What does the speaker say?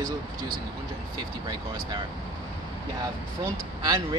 Diesel producing 150 brake horsepower. You have front and rear.